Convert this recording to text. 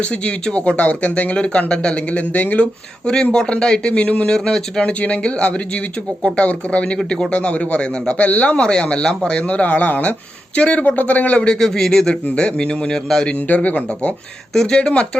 ജീവിച്ചു പോക്കോട്ടെ, അവർക്ക് എന്തെങ്കിലും ഒരു കണ്ടന്റ് അല്ലെങ്കിൽ എന്തെങ്കിലും ഒരു ഇമ്പോർട്ടന്റ് ആയിട്ട് മിനു മുനീറിനെ വെച്ചിട്ടാണ് ചെയ്യണമെങ്കിൽ അവർ ജീവിച്ചു പൊക്കോട്ടെ, അവർക്ക് റവന്യൂ കിട്ടിക്കോട്ടെ എന്ന് അവർ പറയുന്നുണ്ട്. അപ്പോൾ എല്ലാം അറിയാം, എല്ലാം പറയുന്ന ഒരാളാണ്. ചെറിയൊരു പൊട്ടത്തരങ്ങൾ എവിടെയൊക്കെ ഫീൽ ചെയ്തിട്ടുണ്ട് മിനു മുനീറിന്റെ ആ ഒരു ഇന്റർവ്യൂ കണ്ടപ്പോൾ. തീർച്ചയായിട്ടും മറ്റുള്ള